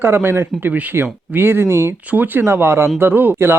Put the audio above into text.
కరమైనటువంటి విషయం. వీరిని చూచిన వారందరూ ఇలా